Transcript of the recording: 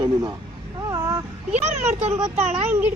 ನೀನು. ಏನ್ ಮಾಡ್ತಾನೆ ಗೊತ್ತಣ್ಣ? ಹಿಂಗ್.